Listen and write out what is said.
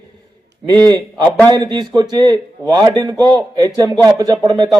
మీ అబ్బాయిని తీసుకొచ్చి వార్డెన్కో హెచ్ఎంకో అప్పచెప్పడమే.